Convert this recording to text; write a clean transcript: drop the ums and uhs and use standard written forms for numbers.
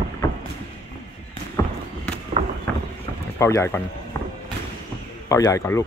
เป้าใหญ่ก่อน เป้าใหญ่ก่อนลูก